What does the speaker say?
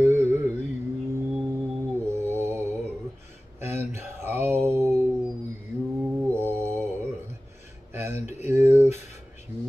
You are and how you are, and if you